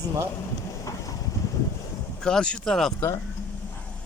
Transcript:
Var. Karşı tarafta.